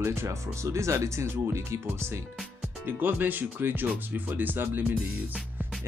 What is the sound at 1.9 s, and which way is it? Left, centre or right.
Speech, right.